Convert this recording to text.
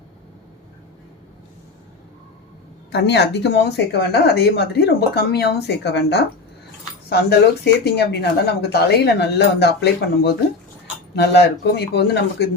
தண்ணி அதிகமாகவும் சேர்க்க வேண்டாம், அதே மாதிரி ரொம்ப கம்மியாகவும் சேர்க்க வேண்டாம். ஸோ அந்தளவுக்கு சேர்த்திங்க அப்படின்னா தான் நமக்கு தலையில் நல்லா வந்து அப்ளை பண்ணும்போது நல்லா இருக்கும். இப்போ வந்து நமக்கு.